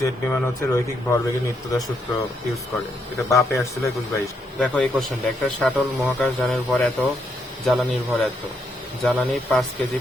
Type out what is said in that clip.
Jet বিমান হচ্ছে রৈখিক ভরবেগের নিত্যতার সূত্র ইউজ করে। এটা বাপে আসছিল 21-22। দেখো এই কোশ্চেনটা, একটা শাটল মহাকাশ যানের ভর এত, জ্বালানির ভর এত, জ্বালানি 5 কেজি।